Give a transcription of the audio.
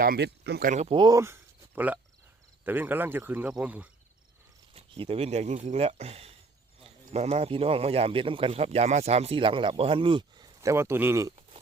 ามเบ็ดน้ำกันครับผมพอละ ตะเวนกำลังจะขึ้นครับผม ขี่ตะเวนแดงยิ่งขึ้นแล้ว มามาพี่น้องมายามเบ็ดน้ำกันครับยามมาสามสี่หลังละบ่ทันมี แต่ว่าตัวนี้นี่